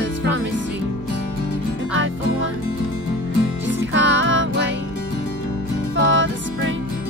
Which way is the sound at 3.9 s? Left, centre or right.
Right.